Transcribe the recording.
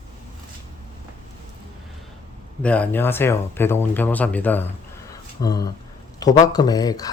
네, 안녕하세요. 배동훈 변호사입니다. 도박금액.